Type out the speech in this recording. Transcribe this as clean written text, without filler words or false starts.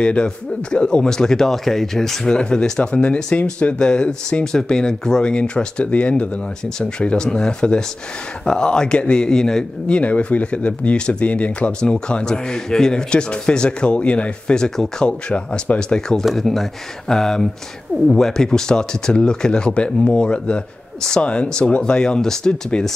Of almost like a dark ages for this stuff, and then there seems to have been a growing interest at the end of the 19th century, doesn't there, for this? I get the, you know, if we look at the use of the Indian clubs and all kinds of, you know, just physical, you know, physical culture, I suppose they called it, didn't they? Where people started to look a little bit more at the science, or what they understood to be the